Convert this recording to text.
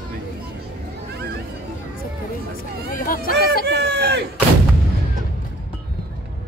سكر سكر سكر سكر.